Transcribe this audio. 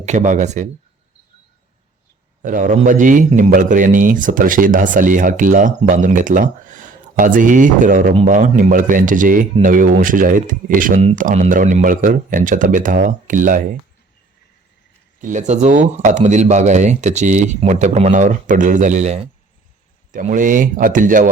मुख्य भाग असेल. रावरांबाजी निंबाळकर यांनी 1710 साली हा किल्ला बांधून घेतला. आजही रावरांबा निंबाळकर यांचे जे नवे वंशज आहेत, यशवंत आनंदराव निंबाळकर यांच्या ताब्यात हा किल्ला आहे. किल्ल्याचा जो आतमधील भाग आहे त्याची मोठ्या प्रमाणावर पडझड झालेली आहे, त्यामुळे आतील ज्या